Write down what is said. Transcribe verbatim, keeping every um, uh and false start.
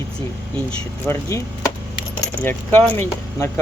Ці інші тверді, як камінь. На.